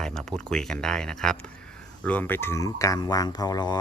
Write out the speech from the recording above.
มาพูดคุยกันได้นะครับ รวมไปถึงการวางเพลาลอย